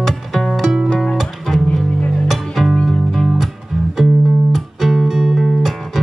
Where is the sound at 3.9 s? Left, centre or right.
Centre.